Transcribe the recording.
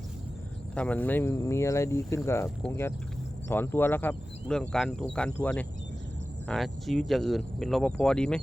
ถ้ามันไม่มีอะไรดีขึ้นก็คงจะ ถอนตัวแล้วครับ เรื่องการทัวร์เนี่ย หาชีวิตอย่างอื่นเป็นรปภดีไหม